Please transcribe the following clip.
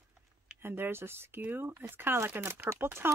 And there's a skew. It's kind of like in a purple tone.